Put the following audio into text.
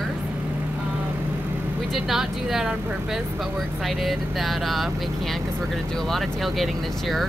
We did not do that on purpose, but we're excited that we can because we're going to do a lot of tailgating this year.